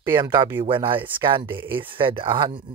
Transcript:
BMW, when I scanned it, it said